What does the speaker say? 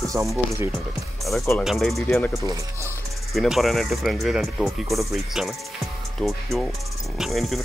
ഒരു സംഭവമൊക്കെ ചെയ്തിട്ടുണ്ട്. അതൊക്കെ കൊള്ളാം, കണ്ട LED ആണെന്നൊക്കെ തോന്നും. പിന്നെ പറയാനായിട്ട് ഫ്രണ്ടിൽ രണ്ട് ടോക്കിക്കോടെ ബ്രേക്സ് ആണ്. ടോക്കിയോ എനിക്കൊന്ന്.